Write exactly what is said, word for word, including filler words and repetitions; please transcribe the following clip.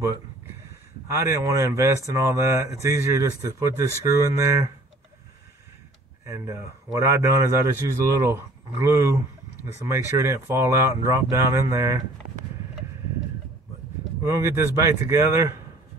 But I didn't want to invest in all that. It's easier just to put this screw in there. And uh, what I done is I just used a little glue just to make sure it didn't fall out and drop down in there. But we're gonna get this back together.